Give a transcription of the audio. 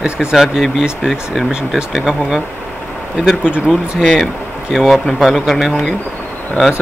इसके साथ ये BS physics admission test लिखा होगा। इधर कुछ रूल्स हैं कि वो आपने फॉलो करने होंगे।